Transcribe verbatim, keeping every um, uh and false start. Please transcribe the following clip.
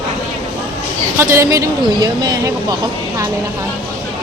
เขาจะได้ไม่ต้องถือเยอะแม่ให้เขาบอกเขาทานเลยนะคะ